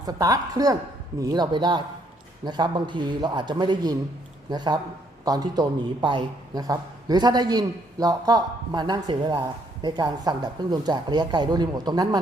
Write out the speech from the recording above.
สตาร์ทเครื่องหนีเราไปได้ นะครับ บางทีเราอาจจะไม่ได้ยินนะครับ ตอนที่โจรหนีไปนะครับ หรือถ้าได้ยินเราก็มานั่งเสียเวลาในการสั่งดับเครื่องยนต์จากระยะไกลด้วยรีโมทตรงนั้นมัน